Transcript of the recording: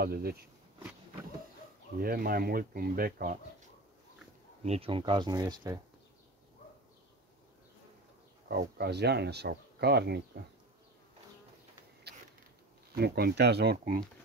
Deci e mai mult un beca, în niciun caz nu este caucaziană sau carnică. Nu contează oricum.